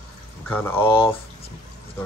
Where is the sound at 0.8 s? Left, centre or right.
Centre.